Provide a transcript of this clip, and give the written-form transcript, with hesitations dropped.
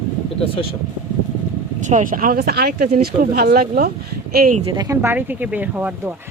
এটা 600। 600। আমার কাছে আরেকটা জিনিস খুব ভালো লাগলো, এই যে দেখেন বাড়ি থেকে বের হওয়ার দোয়া।